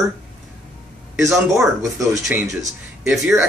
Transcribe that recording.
is on board with those changes. If your